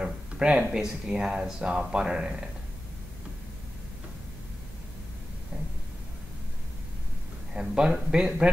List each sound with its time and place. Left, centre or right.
0.0 s speech: right
7.7 s speech: centre